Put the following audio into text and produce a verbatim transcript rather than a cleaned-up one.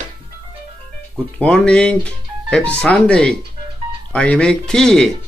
Good morning. Happy Sunday. I make tea.